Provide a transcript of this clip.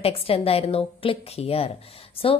Text എന്തായിരുന്നു? Click here. So.